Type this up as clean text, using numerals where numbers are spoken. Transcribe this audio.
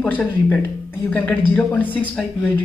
Rebate. You can get 0.65 USDT.